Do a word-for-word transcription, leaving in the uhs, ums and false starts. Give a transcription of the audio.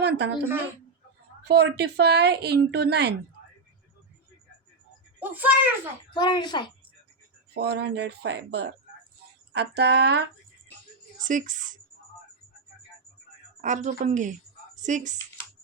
म्हणता ना तुम्ही? Forty five into nine. Four hundred five four hundred five. Four hundred five. बर, आता सिक्स. अर्ध पण घे. सिक्स.